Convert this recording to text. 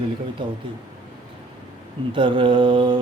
कविता होती. नंतर.